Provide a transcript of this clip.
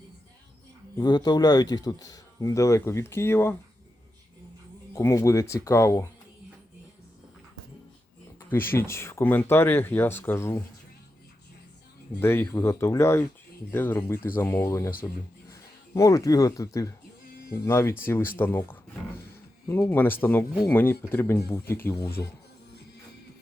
Виготовляють їх тут недалеко від Києва. Кому буде цікаво, пишіть в коментарях, я скажу, де їх виготовляють, де зробити замовлення собі. Можуть виготовити навіть цілий станок. Ну, в мене станок був, мені потрібен був тільки вузол.